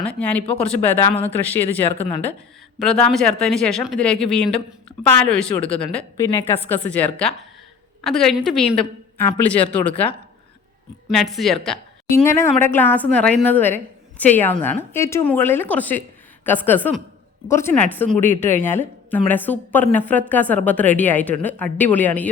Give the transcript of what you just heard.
ഞാനിപ്പോൾ കുറച്ച് ബദാം ഒന്ന് ക്രഷ് ചെയ്ത് ചേർക്കുന്നുണ്ട്. ബദാം ചേർത്തതിന് ശേഷം ഇതിലേക്ക് വീണ്ടും പാലൊഴിച്ച് കൊടുക്കുന്നുണ്ട്. പിന്നെ കസ്കസ് ചേർക്കുക. അത് കഴിഞ്ഞിട്ട് വീണ്ടും ആപ്പിൾ ചേർത്ത് കൊടുക്കുക, നട്ട്സ് ചേർക്കുക. ഇങ്ങനെ നമ്മുടെ ഗ്ലാസ് നിറയുന്നത് വരെ ചെയ്യാവുന്നതാണ്. ഏറ്റവും മുകളിൽ കുറച്ച് കസ്കസും കുറച്ച് നട്ട്സും കൂടി ഇട്ട് കഴിഞ്ഞാൽ നമ്മുടെ സൂപ്പർ നഫ്രത് കാ സർബത്ത് റെഡി ആയിട്ടുണ്ട്. അടിപൊളിയാണ്. ഈ